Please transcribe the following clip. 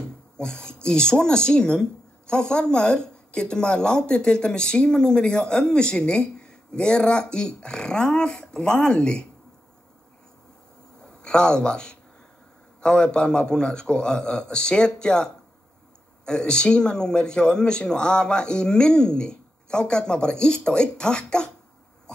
Og í svona símum þá getur maður látið til dæmis símanúmerið hjá ömmu sinni vera í hraðvali. Hraðval. Þá er bara maður búinn að, sko, að setja símanúmer hjá ömmu sinni og afa í minni. Þá gat maður bara ýtt á einn takka.